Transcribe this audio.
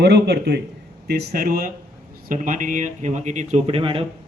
गौरव करतोय ते सर्व सन्माननीय हेमांगिनी चोपडे मॅडम.